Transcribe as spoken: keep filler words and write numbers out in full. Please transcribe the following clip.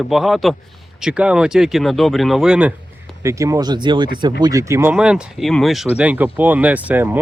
Багато. Чекаємо тільки на добрі новини, які можуть з'явитися в будь-який момент, і ми швиденько понесемо.